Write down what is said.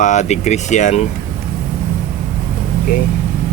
Degrees yan. Okay.